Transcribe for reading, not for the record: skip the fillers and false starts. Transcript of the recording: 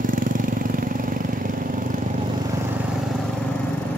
(no speech)